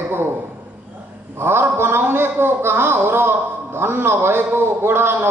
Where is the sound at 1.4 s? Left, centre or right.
Right.